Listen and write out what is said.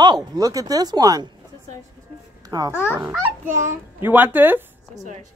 Oh, look at this one. So sorry, excuse me. Oh, sorry. You want this? So sorry.